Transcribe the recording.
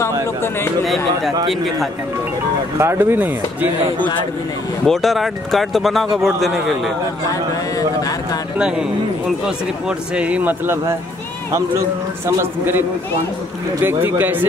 हम लोग को नहीं मिलता, किन के खाते हम लोग। कार्ड भी नहीं है? जी नहीं, कुछ भी नहीं है। वोटर कार्ड तो बना होगा वोट देने के लिए। नहीं, उनको सिर्फ वोट से ही मतलब है। हम लोग समस्त गरीब व्यक्ति कैसे।